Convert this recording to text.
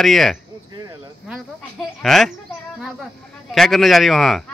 रही है? हैं? क्या करने जा रही है वहाँ?